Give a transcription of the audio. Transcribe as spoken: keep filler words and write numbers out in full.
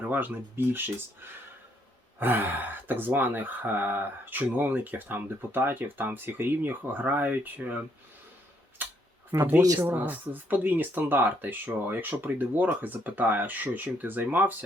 Переважна більшість ех, так званих е, чиновників, там, депутатів, там всіх рівнів грають е, в подвійні, На боці ворога. В подвійні стандарти, що якщо прийде ворог і запитає, що чим ти займався,